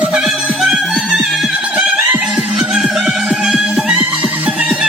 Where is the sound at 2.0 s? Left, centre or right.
Right.